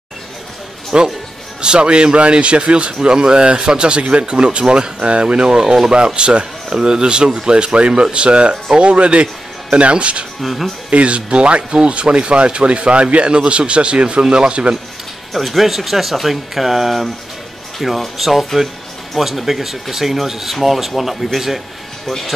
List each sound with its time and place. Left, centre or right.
0.9 s speech: right
5.6 s speech: right
10.4 s speech: centre
10.9 s speech: right
15.3 s speech: centre